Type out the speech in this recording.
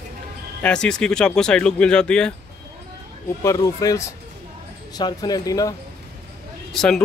ऐसी इसकी कुछ आपको साइड लुक मिल जाती है। ऊपर roof rails, shark fin antenna, sunroof.